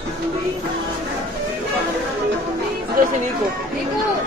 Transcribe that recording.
Ito si Nico. Nico!